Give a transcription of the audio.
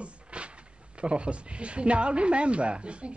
Pause. Now, I'll remember.